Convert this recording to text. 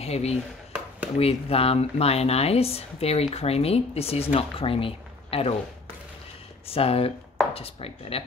Heavy with mayonnaise, very creamy. This is not creamy at all. So I'll just break that out.